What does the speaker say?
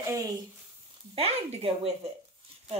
A bag to go with it.